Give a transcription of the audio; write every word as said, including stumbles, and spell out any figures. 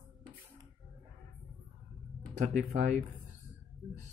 thirty-five.